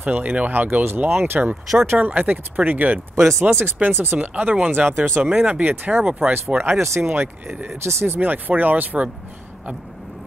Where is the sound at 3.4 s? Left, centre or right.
Right.